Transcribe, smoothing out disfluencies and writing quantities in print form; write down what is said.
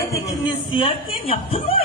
Tekinin siyertin yaptın mı?